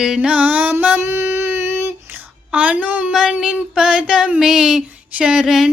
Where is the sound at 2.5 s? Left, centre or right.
Right.